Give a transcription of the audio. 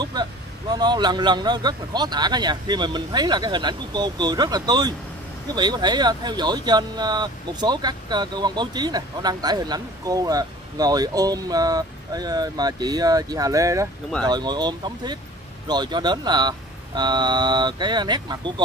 Đó nó lần lần nó rất là khó tả cả nhà. Khi mà mình thấy là cái hình ảnh của cô cười rất là tươi. Quý vị có thể theo dõi trên một số các cơ quan báo chí này, họ đăng tải hình ảnh của cô là ngồi ôm mà chị Hà Lê đó, đúng rồi, ngồi ôm thống thiết, rồi cho đến là cái nét mặt của cô.